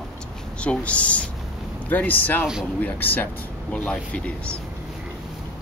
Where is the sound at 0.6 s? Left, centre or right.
Centre.